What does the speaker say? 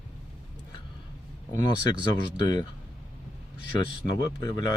У нас, як завжди, щось нове появляється.